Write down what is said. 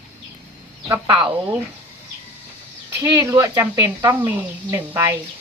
กระเป๋า ที่ลัวจำเป็นต้องมีหนึ่งใบ